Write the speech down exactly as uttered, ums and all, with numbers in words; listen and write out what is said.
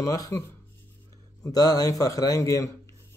Machen und da einfach reingehen.